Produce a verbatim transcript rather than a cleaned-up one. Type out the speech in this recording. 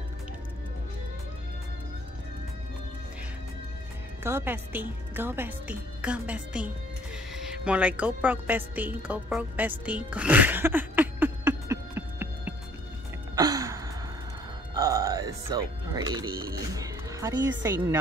Go bestie, go bestie, go bestie. More like go broke bestie, go broke bestie, go broke. Oh, it's so pretty. How do you say no?